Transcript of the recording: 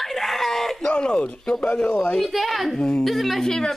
No, no, go back to the light. Hey, Dad, this is my favorite.